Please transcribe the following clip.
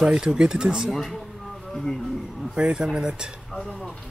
Try to get it inside. Wait a minute.